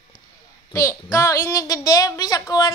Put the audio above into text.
Tuh, kalau ini gede bisa keluar.